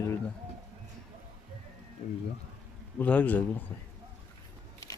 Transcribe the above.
Birbirine. O yüzden. Bu daha güzel, bunu koy.